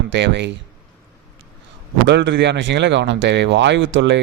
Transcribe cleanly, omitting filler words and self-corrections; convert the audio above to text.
தேவை. உடல் ரீதியான விஷயங்கள கவனம் தேவை. வாயு தொல்லை.